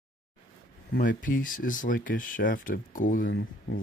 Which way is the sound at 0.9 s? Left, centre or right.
Left.